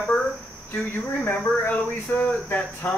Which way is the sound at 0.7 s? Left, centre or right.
Left.